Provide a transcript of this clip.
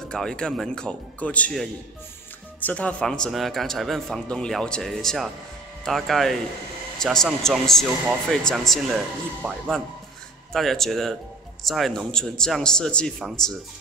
搞一个门口过去而已。这套房子呢，刚才问房东了解一下，大概加上装修花费将近了100万。大家觉得在农村这样设计房子？